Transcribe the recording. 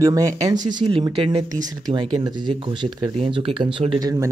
Video में NCC limited ने तीसरी तिमाही के नतीजे घोषित कर दिए हैं, जो कि कंसोलिडेटेड।